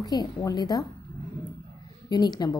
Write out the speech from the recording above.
Okay, only the unique number.